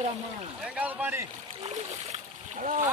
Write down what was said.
ఏం కాదు పాడి.